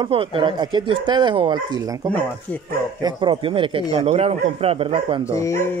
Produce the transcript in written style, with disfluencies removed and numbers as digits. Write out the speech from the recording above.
Pero ¿aquí es de ustedes o alquilan? ¿Cómo? No, aquí es propio. Es propio, mire, que sí, lograron comprar, ¿verdad? Cuando... Sí.